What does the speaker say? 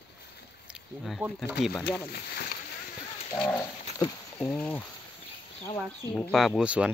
มาทั้งพี่บัด อึ๊บ โอ้ บูป่าบูสวน